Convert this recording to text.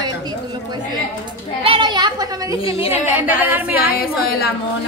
El título, pues sí. Pero ya, pues no me discriminen, en vez de darme ánimo. Eso de la mona.